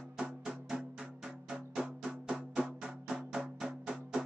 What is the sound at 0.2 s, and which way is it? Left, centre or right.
Music, centre.